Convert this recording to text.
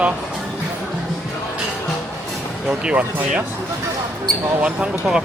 여기 완탕이야? 어, 완탕부터.